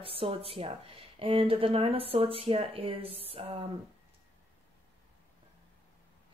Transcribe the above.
Swords here. And the Nine of Swords here is